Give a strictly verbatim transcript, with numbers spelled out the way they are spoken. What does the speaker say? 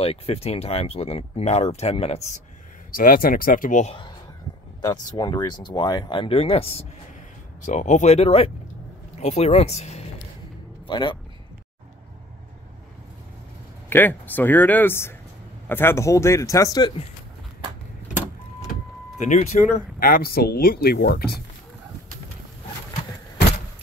Like fifteen times within a matter of ten minutes. So that's unacceptable. That's one of the reasons why I'm doing this. So hopefully I did it right. Hopefully it runs. Find out. Okay, so here it is. I've had the whole day to test it. The new tuner absolutely worked.